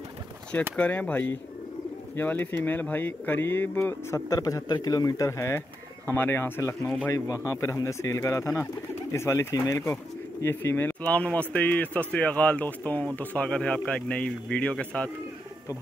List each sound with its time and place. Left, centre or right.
0.7 s a man's voice: centre
4.1 s speech: left
6.0 s speech: left
7.1 s speech: left
10.4 s a man's voice: left; by 15.0 s centre